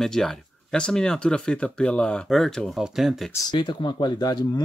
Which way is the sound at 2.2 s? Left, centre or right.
Centre.